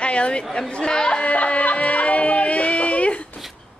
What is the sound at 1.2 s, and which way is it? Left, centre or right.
Music, left.